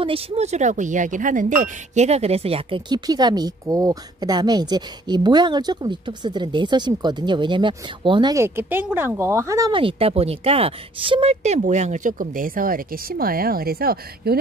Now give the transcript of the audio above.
심어주라고 이야기를 하는데, 얘가 그래서 약간 깊이감이 있고, 그 다음에 이제 이 모양을 조금 리톱스들은 내서 심거든요. 왜냐면 워낙에 이렇게 땡그란 거 하나만 있다 보니까 심을 때 모양을 조금 내서 이렇게 심어요. 그래서 요